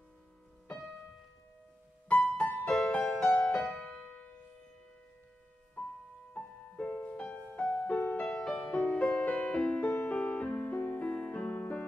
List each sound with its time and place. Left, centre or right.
2.0 s music: centre
3.8 s music: left
6.3 s music: left